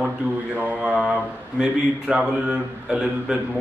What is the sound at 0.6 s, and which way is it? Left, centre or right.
Mantra, centre.